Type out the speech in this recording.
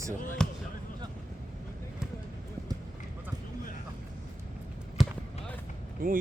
용호.